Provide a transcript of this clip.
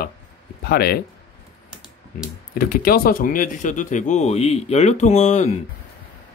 팔에 이렇게 껴서 정리해 주셔도 되고, 이 연료통은